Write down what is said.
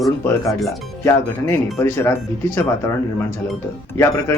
करून पळ काढला. या घटनेने परिसरात भीतीचं वातावरण निर्माण झालं होतं. या प्रकरणी.